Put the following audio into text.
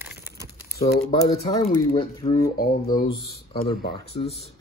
So by the time we went through all those other boxes,